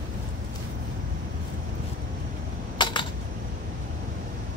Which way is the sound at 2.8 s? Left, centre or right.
Centre.